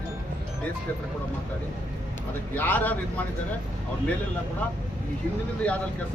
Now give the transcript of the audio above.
DSP ಹತ್ರ ಕೂಡ ಮಾತಾಡಿ, ಅದಕ್ಕೆ ಯಾರ್ಯಾರು ಇದು ಮಾಡಿದ್ದಾರೆ ಅವ್ರ ಮೇಲೆಲ್ಲ ಕೂಡ ಈ ಹಿಂದಿನಿಂದ ಯಾರಲ್ಲಿ ಕೆಲಸ.